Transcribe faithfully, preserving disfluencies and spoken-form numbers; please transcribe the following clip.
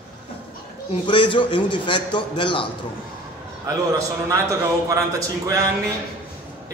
Un pregio e un difetto dell'altro. Allora, sono nato che avevo quarantacinque anni.